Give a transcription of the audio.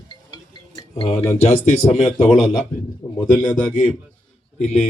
ನಾನು ಜಾಸ್ತಿ ಸಮಯ ತಗೊಳ್ಳಲ್ಲ. ಮೊದಲನೇದಾಗಿ ಇಲ್ಲಿ.